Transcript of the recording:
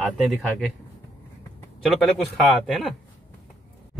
आते हैं दिखा के। चलो पहले कुछ खा आते हैं ना।